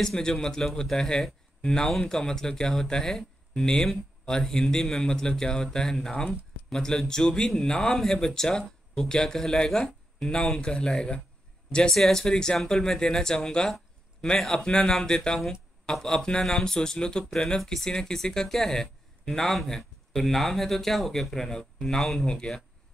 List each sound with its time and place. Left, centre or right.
0.0 s speech: centre
22.2 s speech: centre